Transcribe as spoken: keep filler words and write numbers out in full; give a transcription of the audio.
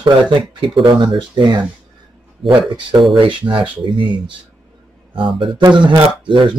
What I think people don't understand, what acceleration actually means. Um, but it doesn't have, there's